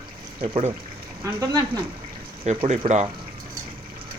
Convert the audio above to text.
ఎప్పుడు? అంటుంది అంటున్నాను. ఎప్పుడు? ఇప్పుడా?